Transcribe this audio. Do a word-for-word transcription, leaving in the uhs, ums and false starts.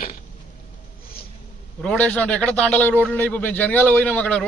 Road వేసిన అంటే ఎక్కడ తాండాలకు రోడ్లు ఉన్నాయి? ఇప్పుడు మేము జనగాల పోయినాం, అక్కడ.